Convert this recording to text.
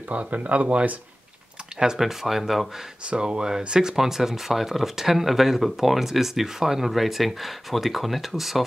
Department. Otherwise, has been fine though. So 6.75 out of 10 available points is the final rating for the Cornetto